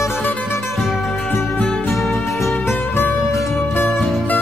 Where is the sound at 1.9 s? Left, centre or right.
Centre.